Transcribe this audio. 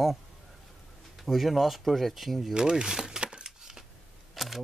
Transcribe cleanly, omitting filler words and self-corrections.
Bom, hoje o nosso projetinho de hoje, nós vamos